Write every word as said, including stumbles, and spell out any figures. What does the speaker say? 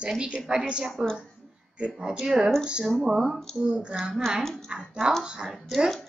Jadi kepada siapa? Kepada semua pegangan atau harta.